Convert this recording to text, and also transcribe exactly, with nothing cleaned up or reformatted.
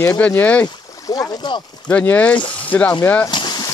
Nhẹ bên nhẹ. Bên nhẹ, cái đằng mẹ.